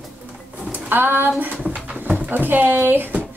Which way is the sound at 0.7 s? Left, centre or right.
Right.